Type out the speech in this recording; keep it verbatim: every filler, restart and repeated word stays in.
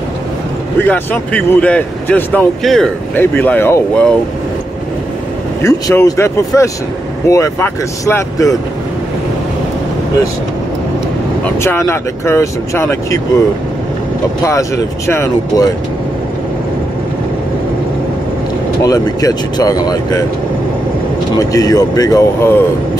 We got some people that just don't care. They be like, oh, well, you chose that profession. Boy, if I could slap the... Listen, I'm trying not to curse. I'm trying to keep a, a positive channel, but don't let me catch you talking like that. I'm gonna give you a big old hug.